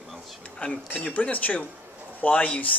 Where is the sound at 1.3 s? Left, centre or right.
Left.